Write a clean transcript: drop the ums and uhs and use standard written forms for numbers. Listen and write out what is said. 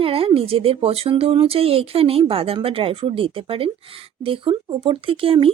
আপনারা নিজেদের পছন্দ অনুযায়ী এখানে বাদাম বা ড্রাই ফ্রুট দিতে পারেন। দেখুন, ওপর থেকে আমি